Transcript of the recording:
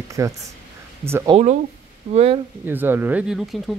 At the Olow ware is already looking to